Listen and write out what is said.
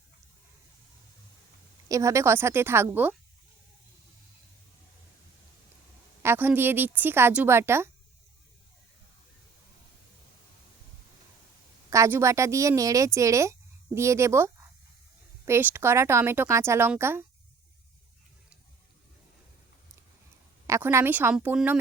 এভাবে কষাতে থাকবো। এখন দিয়ে দিচ্ছি কাজু বাটা। কাজু বাটা দিয়ে নেড়ে চেড়ে দিয়ে দেব পেস্ট করা টমেটো, কাঁচা লঙ্কা। এখন আমি সম্পূর্ণ